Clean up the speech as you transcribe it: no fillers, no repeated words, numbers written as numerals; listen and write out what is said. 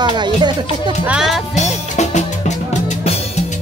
Ayer. Ah, sí.